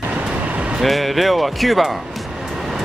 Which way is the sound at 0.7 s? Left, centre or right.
Centre.